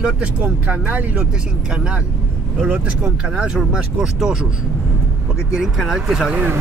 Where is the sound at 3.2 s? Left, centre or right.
Centre.